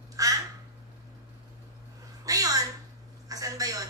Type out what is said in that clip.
Ha? Ngayon, asan ba yon?